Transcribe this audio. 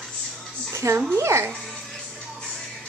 Come here.